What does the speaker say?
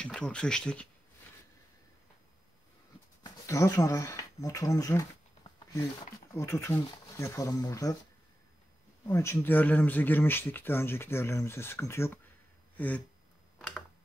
Tork seçtik. Daha sonra motorumuzun bir autotune yapalım burada. Onun için değerlerimize girmiştik. Daha önceki değerlerimize sıkıntı yok.